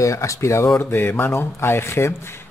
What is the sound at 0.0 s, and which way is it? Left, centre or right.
Speech, left.